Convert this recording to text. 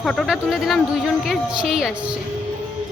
ফটোটা তুলে দিলাম দুইজনকে, সেই আসছে।